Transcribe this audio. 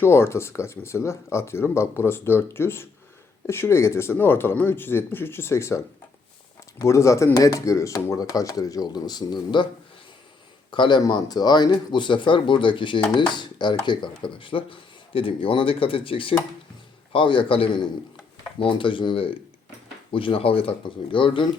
Şu ortası kaç mesela? Atıyorum. Bak burası 400. Şuraya getirsen de ortalama 370-380. Burada zaten net görüyorsun burada kaç derece olduğunu ısındığında. Kalem mantığı aynı. Bu sefer buradaki şeyimiz erkek arkadaşlar. Dediğim gibi ona dikkat edeceksin. Havya kaleminin montajını ve ucuna havya takmasını gördün.